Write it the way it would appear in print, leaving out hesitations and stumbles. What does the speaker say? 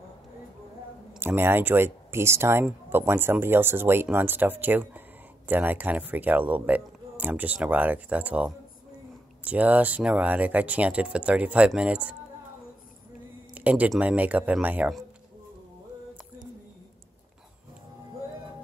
I mean, I enjoy peace time, but when somebody else is waiting on stuff too, then I kind of freak out a little bit. I'm just neurotic, that's all. Just neurotic. I chanted for 35 minutes and did my makeup and my hair.